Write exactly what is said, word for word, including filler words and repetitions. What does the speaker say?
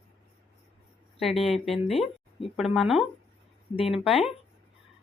Ready అయిపోయింది. ఇప్పుడు మనం దీనిపై